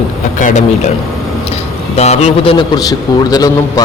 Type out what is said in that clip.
അക്കാഡമിയിലാണ്. ദാറുൽ ഹുദനെ കുറിച്ച് കൂടുതലൊന്നും.